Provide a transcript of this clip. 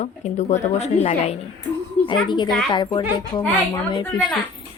কিন্তু গত বছর লাগাইনি। আর এদিকে দেখো, তারপর দেখো মামামের পিসি।